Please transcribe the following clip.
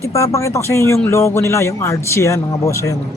Ipapakita ko sa inyo yung logo nila, yung RC yan mga boss. Ayan.